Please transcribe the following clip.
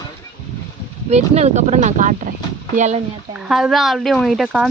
வெட்டினதுக்கப்புறம் நான் காட்டுறேன் இளநியா தேங்காய். அதுதான் ஆல்ரெடி உங்ககிட்ட.